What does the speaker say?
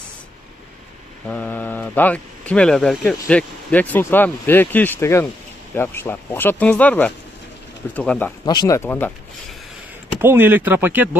Дагы ким эле белки, Бексултан, Бекиш деген ушулар. Окшоттуңуздарбы, бир туугандар? Мына ушундай, туугандар. Полный электропакет.